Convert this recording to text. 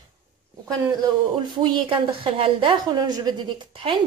وال fouet كندخلها لداخل ونجبد ديك الطحين.